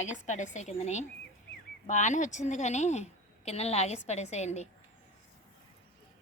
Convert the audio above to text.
లాగేసి పడేసే కిందని బాగానే వచ్చింది, కానీ కింద లాగేసి పడేసేయండి.